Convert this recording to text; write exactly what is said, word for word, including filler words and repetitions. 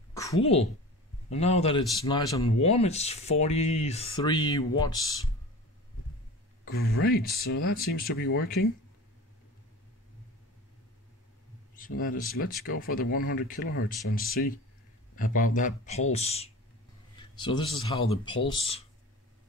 Cool. And now that it's nice and warm, it's forty-three watts. Great, so that seems to be working. So that is, let's go for the one hundred kilohertz and see about that pulse. So this is how the pulse